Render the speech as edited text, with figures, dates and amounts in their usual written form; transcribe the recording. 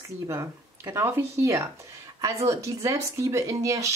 Liebe, genau wie hier. Also die Selbstliebe in dir.